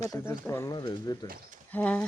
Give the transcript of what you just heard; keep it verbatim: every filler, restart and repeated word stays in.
কর্নারে যেটা। হ্যাঁ।